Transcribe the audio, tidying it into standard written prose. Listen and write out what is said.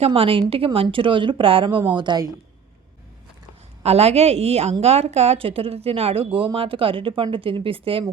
ఇక మన ఇంటికి మంచి రోజులు ప్రారంభమవుతాయి. అలాగే ఈ అంగారక చతుర్థి నాడు గోమాతకు అరటిపండు తినిపిస్తే.